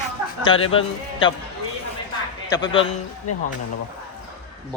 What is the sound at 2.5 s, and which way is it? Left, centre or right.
Speech, centre.